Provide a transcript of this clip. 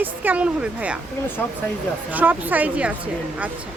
কেমন হবে ভাইয়া? এগুলো সব সাইজে আছে। সব সাইজই আছে। আচ্ছা।